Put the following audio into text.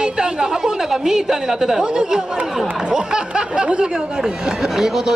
ータンが箱の中ミータンになってたよ。おどぎは悪いの。おどぎは悪い。ええこと。